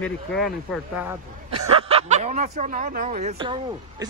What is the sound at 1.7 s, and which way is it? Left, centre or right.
Speech, centre.